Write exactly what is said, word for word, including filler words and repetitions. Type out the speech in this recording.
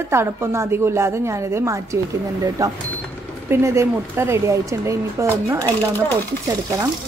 തണുപ്പൊന്നും അധികം ഇല്ലാതെ ഞാനിത് മാറ്റി വയ്ക്കുന്നുണ്ട് കേട്ടോ. പിന്നെ ഇതേ മുട്ട റെഡി ആയിട്ടുണ്ട്. ഇനിയിപ്പോൾ ഒന്ന് എല്ലാം ഒന്ന് പൊട്ടിച്ചെടുക്കണം.